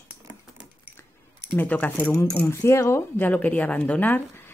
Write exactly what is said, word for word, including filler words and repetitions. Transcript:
Me toca hacer un, un ciego, ya lo quería abandonar.